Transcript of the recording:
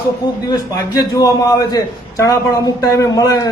તો કોઈક દિવસ ભાગ્યે જ જોવામાં આવે છે. ચણા પણ અમુક ટાઈમે મળે.